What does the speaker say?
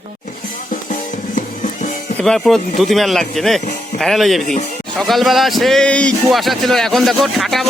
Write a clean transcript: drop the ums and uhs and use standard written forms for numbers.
এবার পুরো ধুতিম্যান লাগছে রে, ভাইরাল হয়ে যাবি তুই। সকালবেলা সেই কুয়াশা ছিল, এখন দেখো ঠাটা।